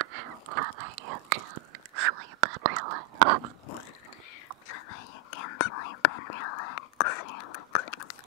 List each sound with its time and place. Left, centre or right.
0.0 s whispering: right
4.6 s whispering: left